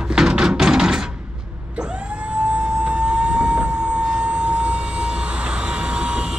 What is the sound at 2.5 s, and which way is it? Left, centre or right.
Siren, right.